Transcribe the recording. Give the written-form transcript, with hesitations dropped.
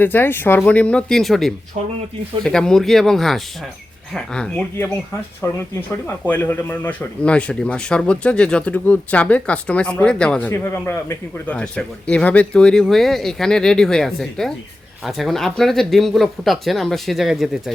চাই সর্বনিম্ন 300 ডিম। সর্বনিম্ন 300। সেটা মুরগি এবং হাঁস। হ্যাঁ, মুরগি এবং হাঁস সর্বনিম্ন 300 ডিম, আর কোয়েল হলে আমরা 900 ডিম। 900 ডিম। আর সর্বোচ্চ যে যতটুকু চাবে কাস্টমাইজ করে দেওয়া যাবে। সেভাবে আমরা মেকিং করে দেওয়ার চেষ্টা করি। এভাবে তৈরি হয়ে এখানে রেডি হয়ে আছে একটা। আচ্ছা, এখন আপনারা যে ডিমগুলো ফুটাচ্ছেন আমরা সে জায়গায় যেতে চাই।